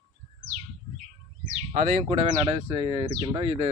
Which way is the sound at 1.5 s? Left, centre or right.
Right.